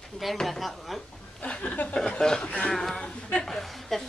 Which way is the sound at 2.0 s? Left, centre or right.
Centre.